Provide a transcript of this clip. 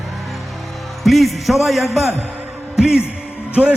Please সবাই একবার please জোরে।